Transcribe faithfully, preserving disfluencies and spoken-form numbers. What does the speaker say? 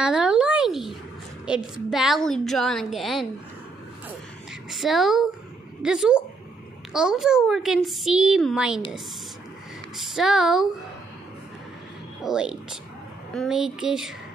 Another line here. It's badly drawn again. So this will also work in C minus. So wait, make it.